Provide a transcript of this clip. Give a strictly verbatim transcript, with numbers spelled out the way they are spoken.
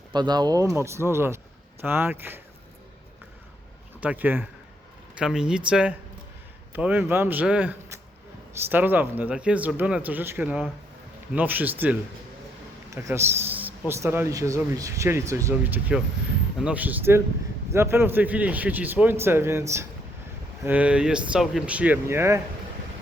Padało mocno, za- tak. Takie kamienice. Powiem wam, że starodawne, takie zrobione troszeczkę na nowszy styl. Taka s- postarali się zrobić, chcieli coś zrobić takiego na nowszy styl. Na pewno w tej chwili świeci słońce, więc e, jest całkiem przyjemnie.